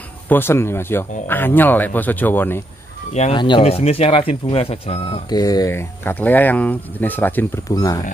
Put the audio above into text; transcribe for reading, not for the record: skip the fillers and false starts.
Bosen nih Mas yo. Anyel lek basa Jawa nih. Yang jenis-jenis yang rajin bunga saja. Oke, Cattleya yang jenis rajin berbunga.